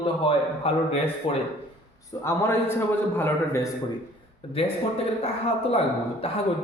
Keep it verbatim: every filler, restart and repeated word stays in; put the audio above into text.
হয় ভালো ড্রেস পরে। সো আমারও ইচ্ছা হবে যে ভালো একটা ড্রেস পরি। ড্রেস পরতে গেলে টাকা তো লাগবে, টাকা।